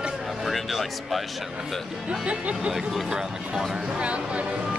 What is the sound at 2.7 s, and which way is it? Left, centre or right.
Speech, centre.